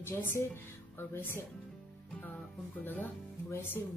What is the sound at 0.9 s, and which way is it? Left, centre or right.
Speech, left.